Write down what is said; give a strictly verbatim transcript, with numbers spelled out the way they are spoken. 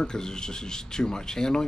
'cause there's just, just too much handling.